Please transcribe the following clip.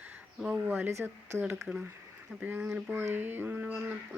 വവ്വാൽ ചത്ത് കിടക്കണം. അപ്പം ഞങ്ങളിങ്ങനെ പോയി ഇങ്ങനെ വന്നപ്പോൾ.